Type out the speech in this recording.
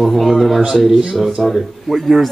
Home in the Mercedes, so it's all good. What year is